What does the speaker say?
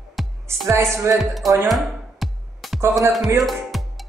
Sliced red onion, coconut milk,